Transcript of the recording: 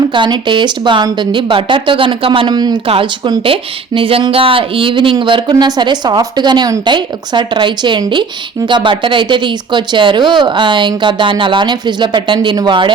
కానీ టేస్ట్ బాగుంటుంది. బటర్తో కనుక మనం కాల్చుకుంటే నిజంగా ఈవినింగ్ వరకు ఉన్నా సరే సాఫ్ట్గానే ఉంటాయి. ఒకసారి ట్రై చేయండి. ఇంకా బటర్ అయితే తీసుకొచ్చారు. ఇంకా దాన్ని అలానే ఫ్రిడ్జ్లో పెట్టాను. దీన్ని వాడే.